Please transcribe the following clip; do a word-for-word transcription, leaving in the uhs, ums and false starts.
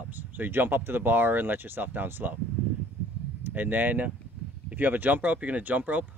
So you jump up to the bar and let yourself down slow. And then if you have a jump rope, you're gonna jump rope.